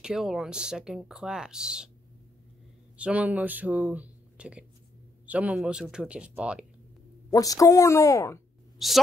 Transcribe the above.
Killed on second class. Someone must who took it. Someone must have took his body. What's going on?